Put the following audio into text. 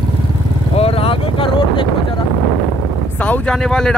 और आगे का रोड देखो जरा, साउ जाने वाले।